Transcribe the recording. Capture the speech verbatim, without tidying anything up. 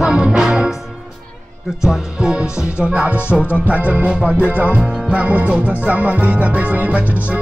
Come on, Alex. 个穿着复古西装，拿着手杖，弹着魔法乐章，漫步走在山门里，在北宋一百九十。